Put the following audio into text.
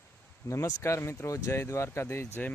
નમસ્કાર મિત્રો, જય દ્વારકાધીશ, જય.